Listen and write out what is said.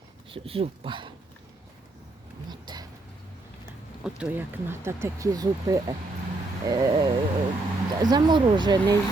Зупа. От. Ото як надо такі зупи. Заморожений.